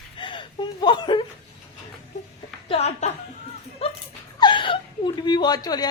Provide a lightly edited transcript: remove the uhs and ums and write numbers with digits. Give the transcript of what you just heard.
বর টাটা, উঠবি বর চলে।